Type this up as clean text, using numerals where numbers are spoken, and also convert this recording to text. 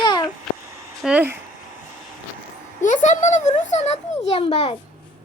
Ya sen bana vurursan atmayacağım bak.